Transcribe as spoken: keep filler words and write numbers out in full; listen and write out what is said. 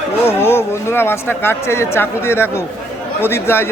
ও হো বন্ধুরা, মাছটা কাটছে এই যে চাকু দিয়ে, দেখো প্রদীপ দা।